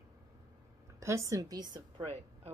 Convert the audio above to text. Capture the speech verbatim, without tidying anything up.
Pests and beasts of prey. I